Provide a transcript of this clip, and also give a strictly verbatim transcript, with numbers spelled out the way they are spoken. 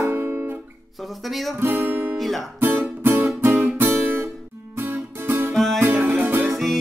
Sol sostenido y La. Báilame la suavecita.